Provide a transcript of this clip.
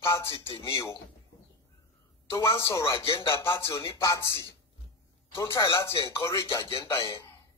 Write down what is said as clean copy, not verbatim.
Party tèmi o, tó wá ń sọ̀rọ̀ agenda party oní party, tó ń try láti encourage agenda yẹn.